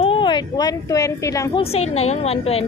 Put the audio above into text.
Short, 120 lang. Wholesale na yun, 120.